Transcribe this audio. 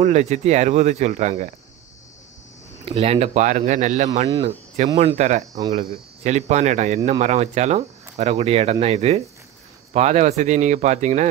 3,60,000 சொல்கிறாங்க. லேண்டை பாருங்கள், நல்ல மண், செம்மண் தர உங்களுக்கு செழிப்பான இடம். என்ன மரம் வச்சாலும் வரக்கூடிய இடம் தான் இது. பாதை வசதி நீங்கள் பார்த்தீங்கன்னா.